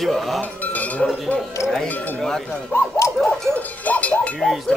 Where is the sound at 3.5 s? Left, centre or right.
Left.